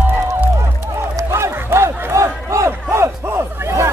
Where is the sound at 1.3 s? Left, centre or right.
Right.